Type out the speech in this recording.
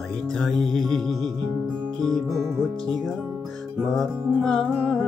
会いたい気持ちがまま。